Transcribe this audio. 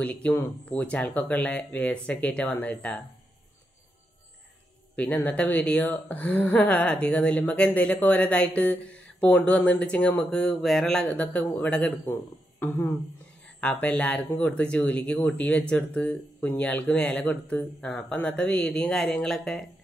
ജോലിക്കും പൂച്ചാൾക്കൊക്കെ ഉള്ള വേസ്റ്റൊക്കെ ആയിട്ടാണ് വന്നത് കേട്ടാ. പിന്നെ ഇന്നത്തെ വീഡിയോ അധികം നമുക്ക് എന്തെങ്കിലുമൊക്കെ ഓരോതായിട്ട് പോണ്ട് വന്നിട്ടുണ്ടെങ്കിൽ നമുക്ക് വേറെ ഇതൊക്കെ ഇവിടെ കിടക്കും. അപ്പം എല്ലാവർക്കും കൊടുത്ത്, ജോലിക്ക് കൂട്ടി വെച്ചെടുത്ത്, കുഞ്ഞാൾക്ക് മേലെ കൊടുത്ത്. അപ്പം അന്നത്തെ വീഡിയോയും കാര്യങ്ങളൊക്കെ.